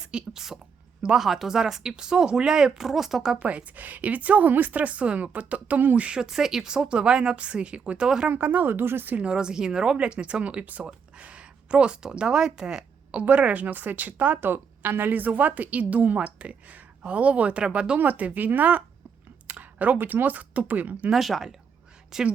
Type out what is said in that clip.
І ІПСО. Багато. Зараз ІПСО гуляє просто капець. І від цього ми стресуємо, тому що це ІПСО впливає на психіку. І телеграм-канали дуже сильно розгін роблять на цьому ІПСО. Просто давайте обережно все читати, аналізувати і думати. Головою треба думати, війна робить мозг тупим, на жаль. Чим